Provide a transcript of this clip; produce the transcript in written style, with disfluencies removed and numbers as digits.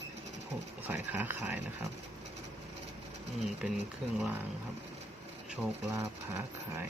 พวกสายค้าขายนะครับ เป็นเครื่องรางครับ โชคลาภค้าขาย